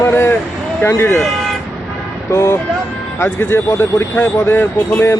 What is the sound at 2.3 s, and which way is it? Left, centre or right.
Speech, left.